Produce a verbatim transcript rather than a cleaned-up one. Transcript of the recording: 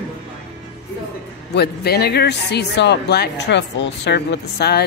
With vinegar, sea salt, black truffle, served with a side.